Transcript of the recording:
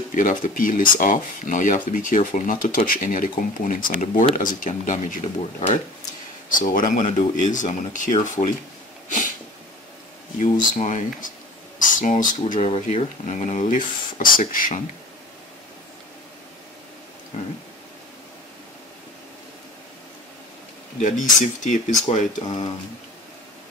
You'll have to peel this off. Now you have to be careful not to touch any of the components on the board, as it can damage the board. Alright, so what I'm going to do is I'm going to carefully use my small screwdriver here, and I'm going to lift a section. Alright. The adhesive tape is quite